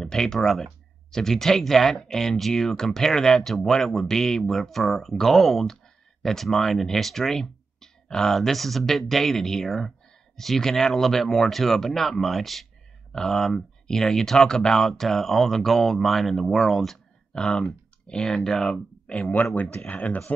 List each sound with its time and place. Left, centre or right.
0.0 s speech: centre
17.3 s speech: centre
19.1 s speech: left
19.9 s speech: left